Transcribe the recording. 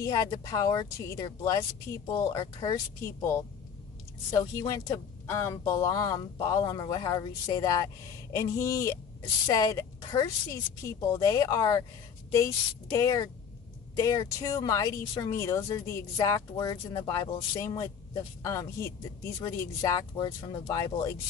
He had the power to either bless people or curse people. So he went to Balaam, or however you say that, and he said, curse these people. They are too mighty for me. Those are the exact words in the Bible. Same with these were the exact words from the Bible.